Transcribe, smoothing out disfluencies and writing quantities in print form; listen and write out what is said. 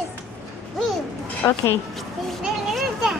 Okay.